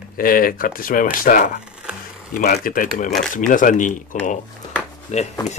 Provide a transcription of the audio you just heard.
買ってしまいました。今開けたいと思います。皆さんにこのね、見せ